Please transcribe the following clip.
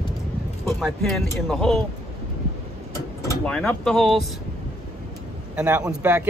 Put my pin in the hole, line up the holes, and that one's back